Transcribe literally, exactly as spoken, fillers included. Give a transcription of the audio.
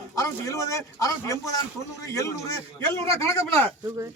அறுநூத்தி எழுபது, அறுநூத்தி எண்பது, தொண்ணூறு, எழுநூறு, எழுநூறு கணக்கு.